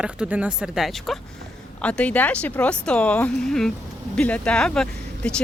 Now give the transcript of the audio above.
Туди на сердечко. А ти йдеш і просто біля тебе тече.